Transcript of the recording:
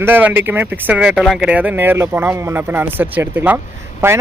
எந்த வண்டிக்குமே ஃபிக்ஸட் ரேட்டெல்லாம் கிடையாது. நேரில் போனால் முன்ன பின்ன அனுசரித்து எடுத்துக்கலாம்.